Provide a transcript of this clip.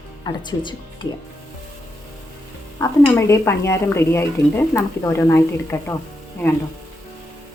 അടച്ചു വെച്ച് കുക്ക് ചെയ്യാം. അപ്പം നമ്മളുടെ പണിയാരം റെഡി ആയിട്ടുണ്ട്. നമുക്കിത് ഓരോന്നായിട്ട് എടുക്കാം കേട്ടോ. കണ്ടോ?